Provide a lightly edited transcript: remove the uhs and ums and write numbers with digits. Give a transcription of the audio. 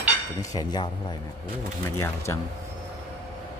ตัวนี้แขนยาวเท่าไหร่เนี่ยโอ้ทำไมยาวจัง